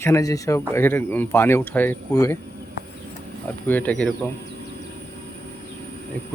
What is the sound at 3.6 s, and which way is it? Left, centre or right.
Speech, centre.